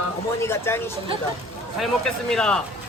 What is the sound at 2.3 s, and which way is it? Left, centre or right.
Speech, centre.